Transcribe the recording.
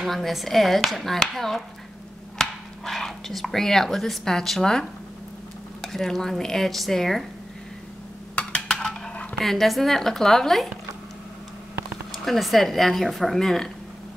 Along this edge, it might help. Just bring it out with a spatula. Put it along the edge there. And doesn't that look lovely? I'm going to set it down here for a minute.